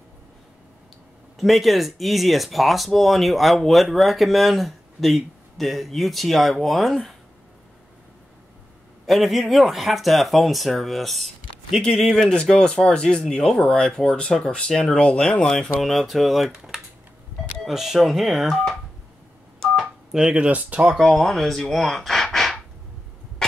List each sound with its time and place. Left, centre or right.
1.4 s speech: centre
9.0 s speech: centre
11.8 s speech: centre
14.7 s speech: centre
15.8 s speech: centre
18.5 s speech: centre
19.6 s telephone dialing: centre
20.1 s speech: centre
20.3 s speech: right
20.9 s speech: centre